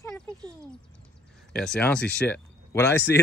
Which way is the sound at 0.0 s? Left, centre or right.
Centre.